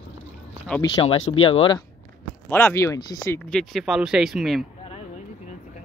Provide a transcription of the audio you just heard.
Ó, o bichão vai subir agora. Bora ver, Andy, do jeito que você falou, se é isso mesmo. Caralho, o Andy empinando esse carro.